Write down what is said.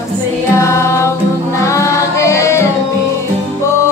Sayaw na El Bimbo.